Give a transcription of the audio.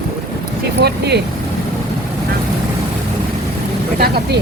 ซีฟู้ดดิ ไปตักกับพี่.